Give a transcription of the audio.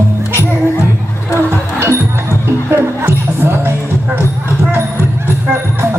อะไร